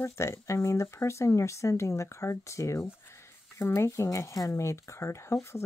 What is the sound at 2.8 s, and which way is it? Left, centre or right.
Speech, left.